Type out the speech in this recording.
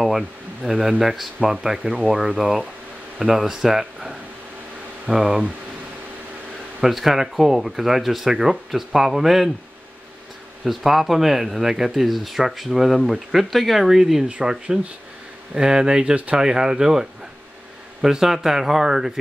One, and then next month I can order another set. But it's kind of cool because I just figure, oh, just pop them in. Just pop them in. And I got these instructions with them, which good thing I read the instructions, and they just tell you how to do it. But it's not that hard if you